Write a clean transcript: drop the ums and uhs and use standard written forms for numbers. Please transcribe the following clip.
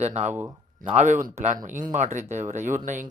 ನಾವೇ ಒಂದು ಪ್ಲ್ಯಾನ್ ಹಿಂಗೆ ಮಾಡ್ರಿ ದೇವರೇ, ಇವ್ರನ್ನ ಹಿಂಗೆ.